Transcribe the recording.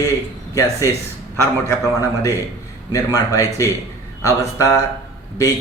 Gases फार मोठ्या प्रमाणामध्ये निर्माण व्हायचे. अवस्था.